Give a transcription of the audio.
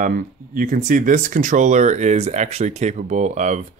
You can see this controller is actually capable of